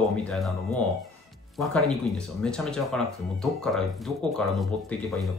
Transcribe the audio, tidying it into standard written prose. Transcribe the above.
みたいなのも分かりにくいんですよ。めちゃめちゃ分からなくて、もうどこから登っていけばいいのか。